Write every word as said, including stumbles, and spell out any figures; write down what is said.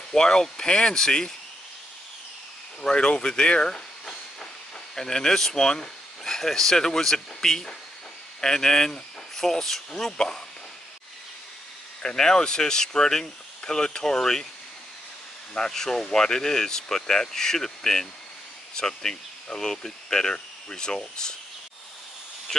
Wild pansy right over there. And then this one, I said it was a beet, and then false rhubarb. And now it says spreading pellitory. Not sure what it is, but that should have been something a little bit better results.